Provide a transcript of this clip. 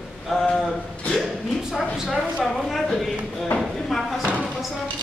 یه نیم ساعت بیشتر ما زمان نداریم. یه مبحث رو می‌خواستم.